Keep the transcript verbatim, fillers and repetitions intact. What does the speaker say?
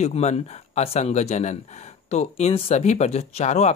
युग्मन, असंग जनन। तो इन सभी पर जो चारों।